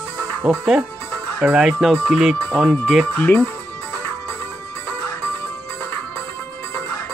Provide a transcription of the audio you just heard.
Okay, right now click on get link.